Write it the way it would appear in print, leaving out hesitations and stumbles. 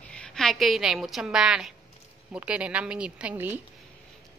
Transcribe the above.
Hai cây này 130 này, một cây này 50.000 thanh lý.